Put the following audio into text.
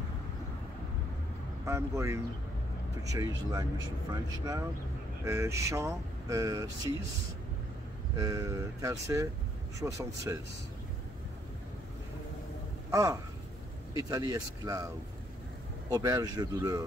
I'm going to change the language to French now. Chant 6, tercet 76. Ah, Italie esclave, auberge de douleur.